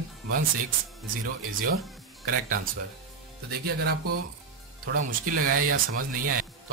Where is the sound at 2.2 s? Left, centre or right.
Right.